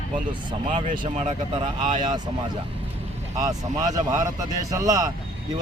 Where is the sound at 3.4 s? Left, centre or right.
Centre.